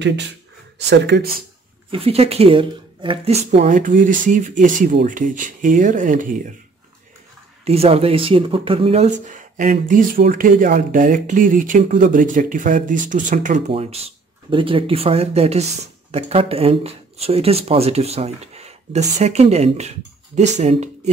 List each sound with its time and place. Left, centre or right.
0.0 s speech: right
1.9 s speech: right
7.6 s speech: right